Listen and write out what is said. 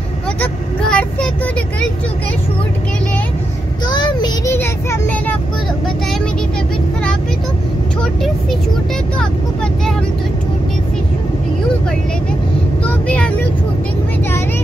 मतलब घर से तो निकल चुके हैं शूट के लिए। तो मेरी जैसे मैंने आपको बताया मेरी तबीयत ख़राब है, तो छोटी सी शूट है, तो आपको पता है हम तो छोटी सी शूट यूँ कर लेते। तो अभी हम लोग शूटिंग में जा रहे हैं।